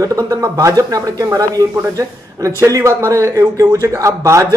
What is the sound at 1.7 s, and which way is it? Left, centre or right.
A man's voice, right.